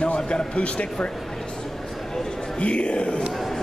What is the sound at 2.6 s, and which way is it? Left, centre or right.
Music, left.